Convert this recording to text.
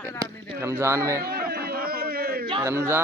रमज़ान में। रमज़ान।